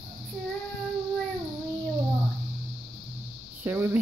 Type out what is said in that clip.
Shall we?